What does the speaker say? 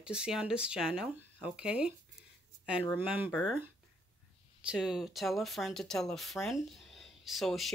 To see on this channel, okay? And remember to tell a friend to tell a friend. So share.